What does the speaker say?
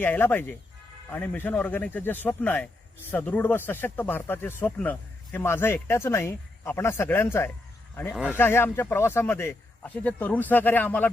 यायला पाहिजे. आणि मिशन ऑर्गॅनिकचं जे स्वप्न आहे, सदृढ व सशक्त भारताचे स्वप्न, हे माझं एकट्याचं नाही, आपणा सगळ्यांचं आहे. आणि अशा ह्या आमच्या प्रवासामध्ये असे जे तरुण सहकारी आम्हाला.